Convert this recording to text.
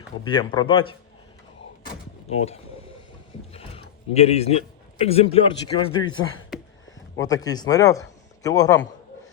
Об'єм продать. От. Є різні екземплярчики, ось дивіться. Отакий снаряд. Кілограм.